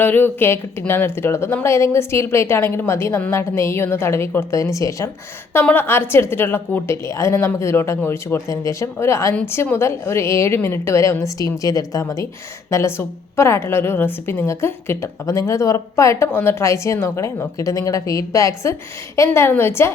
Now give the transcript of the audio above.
ഒരു കേക്ക് ടിന്നാണ് എടുത്തിട്ടുള്ളത്. നമ്മൾ ഏതെങ്കിലും സ്റ്റീൽ പ്ലേറ്റ് ആണെങ്കിലും മതി. നന്നായിട്ട് നെയ്യ് ഒന്ന് തടവി കൊടുത്തതിന് ശേഷം നമ്മൾ അരച്ചെടുത്തിട്ടുള്ള കൂട്ടില്ലേ, അതിനെ നമുക്ക് ഇതിലോട്ടങ്ങ് ഒഴിച്ച് കൊടുത്തതിന് ശേഷം ഒരു 5 മുതൽ ഒരു 7 മിനിറ്റ് വരെ ഒന്ന് സ്റ്റീം ചെയ്തെടുത്താൽ മതി. നല്ല സൂപ്പറായിട്ടുള്ളൊരു റെസിപ്പി നിങ്ങൾക്ക് കിട്ടും. അപ്പോൾ നിങ്ങളിത് ഉറപ്പായിട്ടും ഒന്ന് ട്രൈ ചെയ്ത് നോക്കണേ. നോക്കിയിട്ട് നിങ്ങളുടെ ഫീഡ്ബാക്ക്സ് എന്താണെന്ന് വെച്ചാൽ.